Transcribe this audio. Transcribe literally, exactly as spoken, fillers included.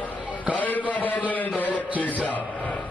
ఖైరతాబాద్ లో నేను డెవలప్ చేశా.